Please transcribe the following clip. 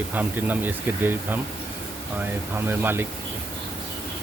এই ফার্মটির নাম SK dairy farm. এই ফার্মের মালিক।